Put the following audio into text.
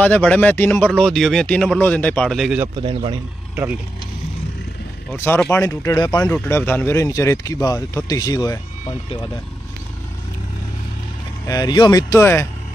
बाद बड़े मैं 3 नंबर लो दियो भी, 3 नंबर लो देता ही पहाड़ लेके जब देन पानी ट्राली। और सारा पानी टूटे है, पानी टूटे है थान वेरो नीचे रेत की बात थोती सी को है पानी टूटे बाद है। यार यो मित्तो है।